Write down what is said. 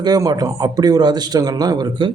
மாட்டோம். அப்படி ஒரு அதிர்ஷ்டங்கள்லாம் இவருக்கு.